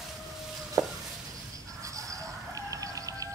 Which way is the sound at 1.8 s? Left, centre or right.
Right.